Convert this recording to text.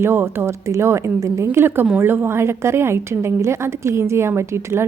തോർത്തിലോ എന്തിന്റെങ്കിലുമൊക്കെ മുകളിൽ വാഴക്കറി ആയിട്ടുണ്ടെങ്കിൽ അത് ക്ലീൻ ചെയ്യാൻ പറ്റിയിട്ടുള്ള.